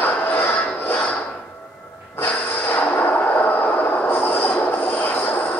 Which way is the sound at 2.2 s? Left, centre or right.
Left.